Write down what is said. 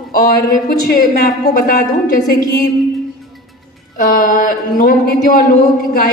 और कुछ मैं आपको बता दूं, जैसे कि लोक नृत्य और लोक गायन।